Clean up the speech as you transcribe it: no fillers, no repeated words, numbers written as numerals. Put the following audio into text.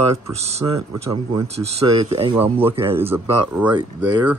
5%, which I'm going to say at the angle I'm looking at is about right there.